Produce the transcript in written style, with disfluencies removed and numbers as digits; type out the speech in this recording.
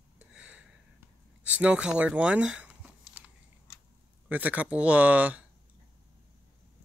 Snow-colored one with a couple.